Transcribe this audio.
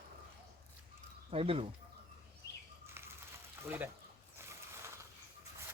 സൈഡിൽ. പൊളിയില്ലേ?